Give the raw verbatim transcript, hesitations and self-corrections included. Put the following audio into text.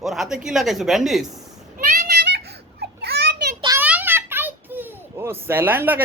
ওর হাতে কি লাগাইছো? ব্যান্ডেজ? না না না, ও স্যালাইন লাগাইছি। ও, স্যালাইন লাগাই।